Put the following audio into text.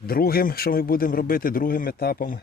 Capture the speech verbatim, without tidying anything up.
Другим, що ми будемо робити, другим етапом.